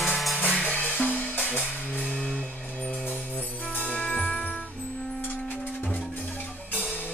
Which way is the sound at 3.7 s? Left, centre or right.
Left.